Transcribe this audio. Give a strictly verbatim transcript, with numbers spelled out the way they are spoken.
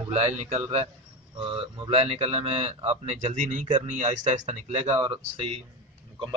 Mobil oil निकल रहा है। और मोबिल ऑयल निकलने में आपने जल्दी नहीं करनी, आहिस्ता आहिस्ता निकलेगा और सही मुकम्मल।